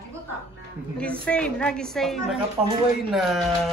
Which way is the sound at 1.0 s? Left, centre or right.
Centre.